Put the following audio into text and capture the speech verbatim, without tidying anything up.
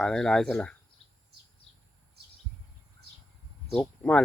หลายๆซะละ ตกมา